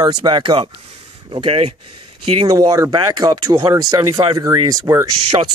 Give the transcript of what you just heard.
Starts back up, okay? Heating the water back up to 175 degrees where it shuts